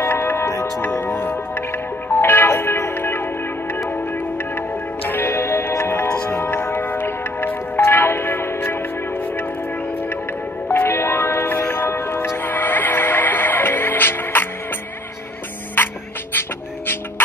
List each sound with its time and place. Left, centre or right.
0.0 s music: left
5.0 s music: left
10.7 s music: left
16.3 s music: left